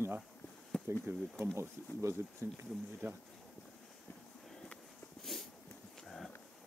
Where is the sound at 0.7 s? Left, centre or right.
Centre.